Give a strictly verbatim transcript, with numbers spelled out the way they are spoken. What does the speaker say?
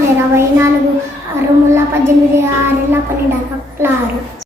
ఇరవై నాలుగు, ఆరు ముళ్ళ పద్దెనిమిది, ఆరుల పన్నెండు, ఆరు.